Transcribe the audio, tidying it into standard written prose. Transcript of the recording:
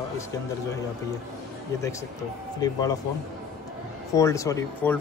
इसके अंदर जो है यहाँ पे ये देख सकते हो फ्लिप वाला phone, fold